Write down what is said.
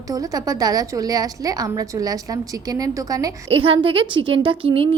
হলো। তারপর দাদা চলে আসলে আমরা চলে আসলাম চিকেনের দোকানে। এখান থেকে চিকেনটা কিনে।